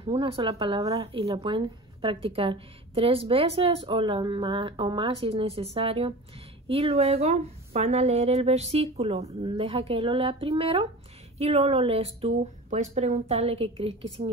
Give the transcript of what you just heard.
Una sola palabra y la pueden practicar tres veces o más si es necesario. Y luego van a leer el versículo. Deja que él lo lea primero y luego lo lees tú. Puedes preguntarle qué crees que significa.